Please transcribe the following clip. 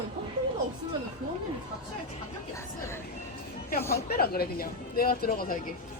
통풍도 없으면 그 언니는 자취할 자격이 없어요. 그냥 방 빼라 그래 그냥. 내가 들어가서 살게.